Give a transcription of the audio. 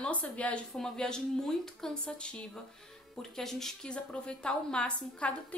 Nossa viagem foi uma viagem muito cansativa, porque a gente quis aproveitar ao máximo cada